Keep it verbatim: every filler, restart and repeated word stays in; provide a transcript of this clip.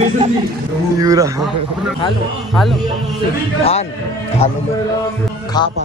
यूरा। खा लो खा लो। पान खा लो, खा।